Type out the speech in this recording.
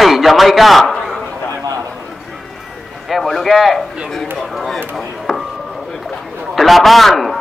Jamaika. Oke, bolu ke. 8.